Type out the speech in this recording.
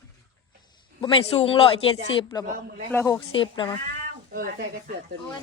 บ่แม่นสูง 170 แล้วบ่ 160 แล้วมั้ง เออ ใส่กระเสือตัวนี้